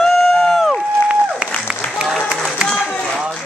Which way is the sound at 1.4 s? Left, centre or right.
Right.